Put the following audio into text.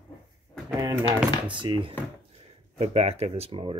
And now you can see the back of this motor.